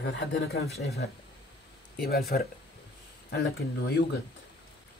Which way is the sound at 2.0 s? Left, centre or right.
Left.